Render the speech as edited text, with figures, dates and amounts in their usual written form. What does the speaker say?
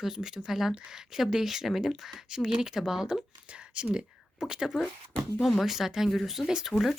Çözmüştüm falan. Kitabı değiştiremedim. Şimdi yeni kitabı aldım. Şimdi bu kitabı bomboş zaten görüyorsunuz ve soruları